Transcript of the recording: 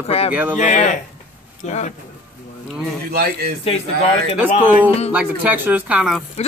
Put together a little bit. Yeah. You like it? Taste the garlic and the It's cool. Like the texture is kind of.